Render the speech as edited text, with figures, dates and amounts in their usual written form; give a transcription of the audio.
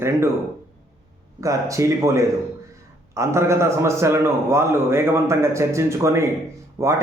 రెండుగా చీలిపోలేదు. అంతర్గత సమస్యలను వాళ్ళు వేగవంతంగా చర్చించుకొని వాటి.